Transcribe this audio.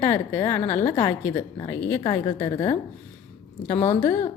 இருக்குது, ஆனால் நல்லா காய்க்குது, நிறைய காய்கள் தருது. நம்ம வந்து